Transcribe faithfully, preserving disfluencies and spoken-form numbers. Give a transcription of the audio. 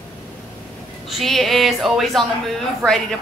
She is always on the move, ready to